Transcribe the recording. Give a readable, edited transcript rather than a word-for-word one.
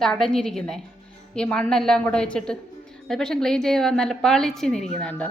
തടഞ്ഞിരിക്കുന്നത് ഈ മണ്ണെല്ലാം കൂടെ വെച്ചിട്ട്. അത് പക്ഷേ ക്ലീൻ ചെയ്യുമ്പോൾ നല്ല പളിച്ചിന്നിരിക്കുന്നുണ്ടോ.